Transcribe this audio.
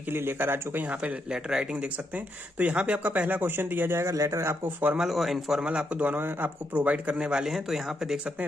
के लिए लेकर आ चुके हैं। यहाँ पे लेटर राइटिंग देख सकते हैं। तो यहाँ पे आपका पहला क्वेश्चन दिया जाएगा, लेटर आपको फॉर्मल और इनफॉर्मल आपको दोनों आपको प्रोवाइड करने वाले हैं। तो यहाँ पे देख सकते हैं।